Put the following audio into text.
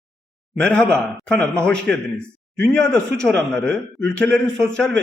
Merhaba, kanalıma hoş geldiniz. Dünyada suç oranları ülkelerin sosyal ve